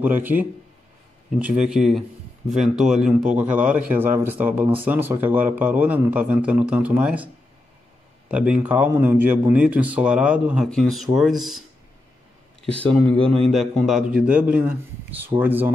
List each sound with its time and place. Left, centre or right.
0.0 s a man's voice: centre
8.3 s speech: centre
13.2 s a man's voice: right
13.5 s speech: centre